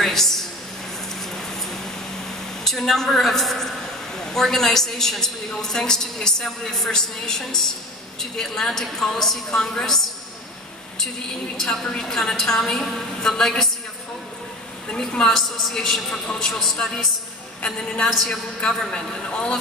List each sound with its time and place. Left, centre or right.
0.0 s a sound: centre
2.6 s a man's voice: centre
11.5 s a woman's voice: centre
14.9 s a woman's voice: centre